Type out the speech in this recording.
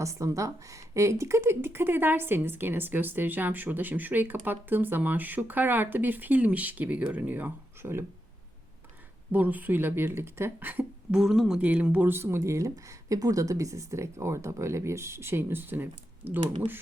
Aslında. Dikkat ederseniz gene göstereceğim şurada. Şimdi şurayı kapattığım zaman şu karartı bir filmiş gibi görünüyor. Şöyle borusuyla birlikte. Burnu mu diyelim, borusu mu diyelim. Ve burada da biziz direkt orada böyle bir şeyin üstüne durmuş.